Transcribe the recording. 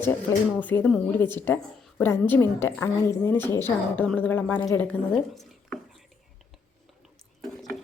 Flame off ചെയ്ത് മൂടി വെച്ചിട്ട് ഒരു 5 മിനിറ്റ് അങ്ങനെ ഇരുന്നതിന് ശേഷമാണ് കേട്ടോ നമ്മളിത് വിളമ്പാനായിട്ട് എടുക്കുന്നത്.